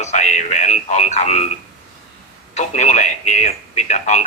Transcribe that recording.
ใส่แหวนทองคำทุกนิ้วเลยมีแต่ทอง